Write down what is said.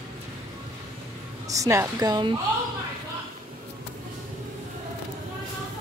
Snap gum.